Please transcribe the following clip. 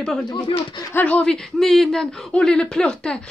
Här har vi Ninen och lille Plutte.